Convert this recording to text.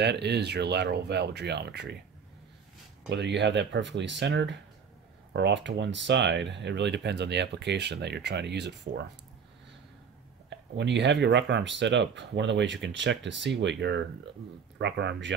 That is your lateral valve geometry. Whether you have that perfectly centered or off to one side, it really depends on the application that you're trying to use it for. When you have your rocker arm set up, one of the ways you can check to see what your rocker arm